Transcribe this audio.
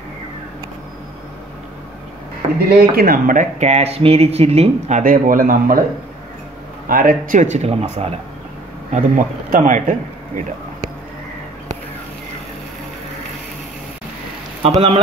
ഇതിലേക്ക് നമ്മുടെ കാശ്മീരി ചില്ലിയും അതേപോലെ നമ്മൾ അരച്ച് വെച്ചിട്ടുള്ള മസാല അത് മൊത്തമായിട്ട് ഇടുക. അപ്പോൾ നമ്മൾ